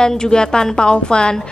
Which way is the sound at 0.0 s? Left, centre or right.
Centre.